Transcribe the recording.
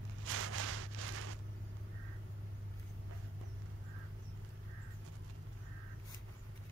(no speech)